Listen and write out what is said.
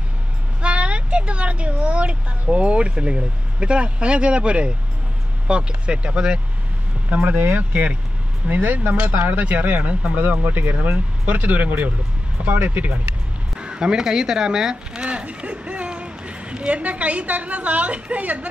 ഓടിത്തള്ളികളെ മിത്ര, അങ്ങനെ ചെയ്താൽ പോരെ? Okay, set. അപ്പോൾ അതെ, നമ്മളതേ കയറി. ഇത് നമ്മുടെ താഴത്തെ ചിറയാണ്. നമ്മളത് അങ്ങോട്ട് കയറി, നമ്മൾ കുറച്ച് ദൂരം കൂടിയേ ഉള്ളൂ. അപ്പോൾ അവിടെ എത്തിയിട്ട് കാണിക്കാം. അമ്മയുടെ കൈ തരാമേ. എന്റെ കൈ തരുന്ന സാധനം.